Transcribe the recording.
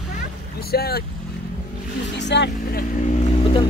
You sand, like, you see sand, put them.